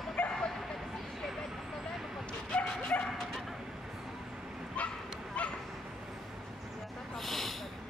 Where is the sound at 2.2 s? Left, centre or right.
Left.